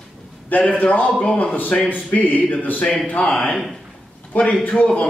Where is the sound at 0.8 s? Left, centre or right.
Left.